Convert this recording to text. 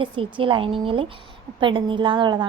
Stitch ലൈനിങ്ങിൽ പെടുന്നില്ല എന്നുള്ളതാണ്.